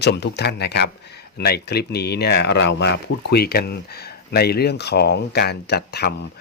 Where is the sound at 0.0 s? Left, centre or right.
Left.